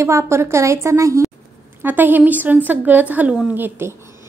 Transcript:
वापर करायचा नाही. आता हे मिश्रण सगळंच हलवून घेते.